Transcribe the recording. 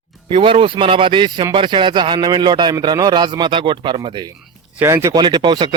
Pure उस्मानाबादी 100 शेळ्याचा हा नवीन लोट आहे मित्रांनो, राजमाता गोट फार्ममध्ये. शेळ्यांची क्वालिटी पाहू शकता.